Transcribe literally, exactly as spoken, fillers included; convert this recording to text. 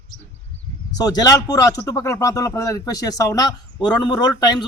So Jalalpur ఆ చుట్టుపక్కల ప్రాంతంలో ప్రజలు రిక్వెస్ట్ చేస్తా ఉన్నా, ఓ రెండు మూడు రోజులు టైం.